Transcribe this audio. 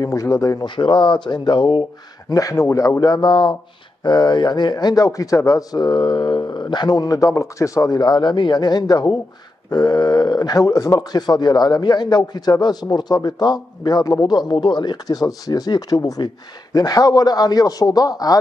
مجلدين نشرات، عنده نحن والعولمة، يعني عنده كتابات، نحن النظام الاقتصادي العالمي، يعني عنده نحن الأزمة الاقتصادية العالمية، عنده كتابات مرتبطة بهذا الموضوع، موضوع الاقتصاد السياسي يكتب فيه. إذن حاول أن يرصد.